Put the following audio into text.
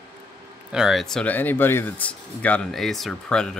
Alright, so to anybody that's got an Acer Predator